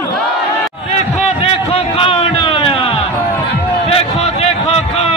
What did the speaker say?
देखो देखो कौन आया, देखो देखो।